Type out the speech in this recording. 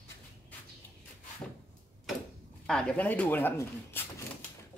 เดี๋ยวเพื่อนให้ดูนะครับ